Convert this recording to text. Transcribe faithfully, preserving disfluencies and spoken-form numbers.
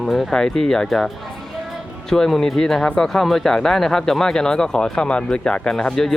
หรือใครที่อยากจะ ช่วยมูลนิธินะครับ ก็เข้ามาบริจาคได้นะครับ จะมากจะน้อยก็ขอเข้ามาบริจาคกันนะครับเยอะๆ.